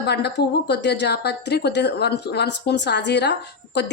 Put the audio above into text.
బండ పువ్వు, కొద్దిగా జాపత్రి, కొద్దిగా 1 స్పూన్ సాజీరా, కొద్దిగా.